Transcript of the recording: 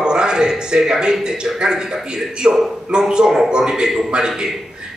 Lavorare seriamente e cercare di capire. Io non sono, lo ripeto, un manicheo.